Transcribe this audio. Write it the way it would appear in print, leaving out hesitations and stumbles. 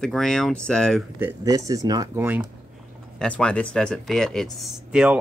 The ground, so that this is not going, that's why this doesn't fit. It's still